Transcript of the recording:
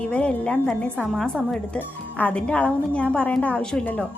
ഇവരെല്ലാം തന്നെ സമാസമം എടുത്ത് അതിന്റെ അളവൊന്നും ഞാൻ പറയേണ്ട ആവശ്യമില്ലല്ലോ.